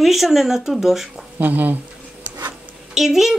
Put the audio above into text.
Вішали на ту дошку. Угу. І він